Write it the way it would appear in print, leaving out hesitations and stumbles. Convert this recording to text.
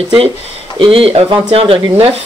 Et 21,9